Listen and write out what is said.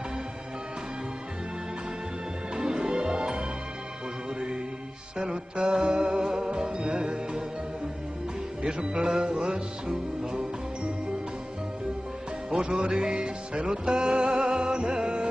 Aujourd'hui c'est l'automne et je pleure souvent. Aujourd'hui c'est l'automne.